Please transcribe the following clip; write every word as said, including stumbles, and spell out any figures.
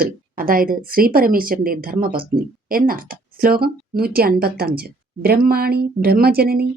അതായത് ശ്രീ പരമേശ്വരന്റെ ധർമ്മപത്നി എന്നർത്ഥം. ശ്ലോകം നൂറ്റി അൻപത്തഞ്ച്. ബ്രഹ്മാണി ബ്രഹ്മജനനി.